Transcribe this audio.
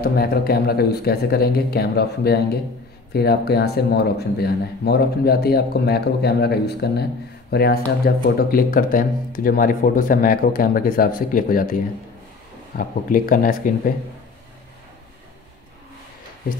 तो macro camera का use कैसे करेंगे, कैमरा ऑप्शन पे आएंगे, फिर आपको यहाँ से मोर ऑप्शन पे जाना है। मोर ऑप्शन पे आते ही आपको मैक्रो कैमरा का यूज़ करना है और यहाँ से आप जब फ़ोटो क्लिक करते हैं तो जो हमारी फ़ोटो है मैक्रो कैमरा के हिसाब से क्लिक हो जाती है। आपको क्लिक करना है स्क्रीन पे। इस